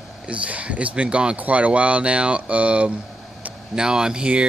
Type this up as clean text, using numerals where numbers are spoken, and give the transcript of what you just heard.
It's been gone quite a while now. Now I'm here.